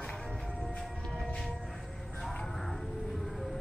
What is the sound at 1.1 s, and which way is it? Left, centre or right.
Music, centre.